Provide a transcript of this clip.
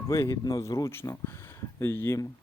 Вигідно, зручно їм.